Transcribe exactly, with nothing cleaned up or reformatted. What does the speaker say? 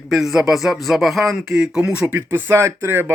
Без забаза- забаганки, кому що підписати треба.